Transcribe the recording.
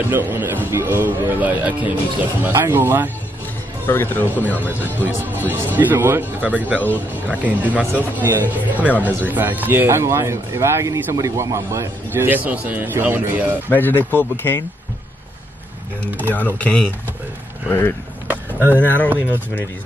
I don't want to ever be old where like I can't do stuff for myself. I ain't gonna lie. If I ever get that old, put me on misery, please, please. You said what? If I ever get that old and I can't do myself, yeah, put me on my misery. Facts. Yeah. I ain't gonna lie. If I need somebody to wipe my butt, just that's what I'm saying. I want to be out. Imagine they pull up a cane. Then, yeah, I know Kane. But word. Other than that, I don't really know too many of these.